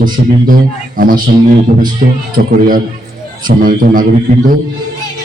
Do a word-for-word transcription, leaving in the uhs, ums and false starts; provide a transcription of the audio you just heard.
সদস্যবৃন্দ, আমার সামনে উপবিষ্ট চকরিয়ার সম্মানিত নাগরিকবৃন্দ।